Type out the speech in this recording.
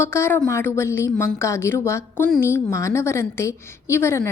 ಉಪಕಾರ ಮಾಡುವಲ್ಲಿ ಮಂಕಾಗಿರುವ ಕುನ್ನಿ ಮಾನವರಂತೆ ಇವರ.